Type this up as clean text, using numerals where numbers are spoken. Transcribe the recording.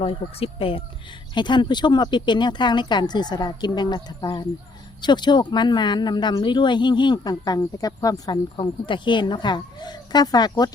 2568 ให้ท่านผู้ชมเอาไปเป็นแนวทางในการซื้อสลากกินแบ่งรัฐบาล โชคโชคมันมันนำดำรวยๆเฮ่งๆ ปังๆ ไปกับความฝันของคุณตาเคนเนาะค่ะ ค่าฝากกด